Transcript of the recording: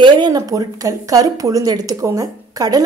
தேவையான பொருட்கள்: கருப்பு உளுந்து எடுத்துக்கோங்க, கடலை.